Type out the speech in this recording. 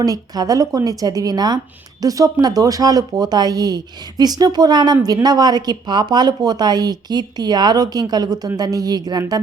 కథలు కొన్ని చదివినా దుస్వప్న దోషాలు పోతాయి. విష్ణు పురాణం విన్నవారికి పాపాలు పోతాయి, కీర్తి ఆరోగ్యం కలుగుతుందని ఈ గ్రంథం.